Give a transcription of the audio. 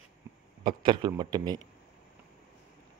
பக்தர்கள் மட்டுமே.